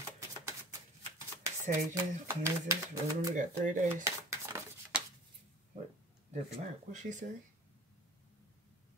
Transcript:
Saging cleanses. Remember, we got 3 days. What the black? What she say?